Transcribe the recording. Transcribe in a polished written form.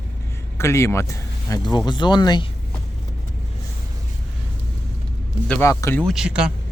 Клімат двохзонний. Два ключика.